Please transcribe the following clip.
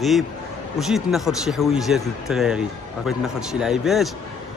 وجيت ناخذ شي حويجات للدراري، بغيت ناخذ شي لعيبات.